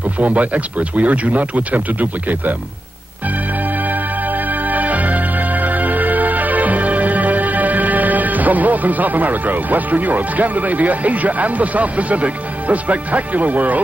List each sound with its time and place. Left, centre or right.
0.2 s speech: right
3.9 s music: right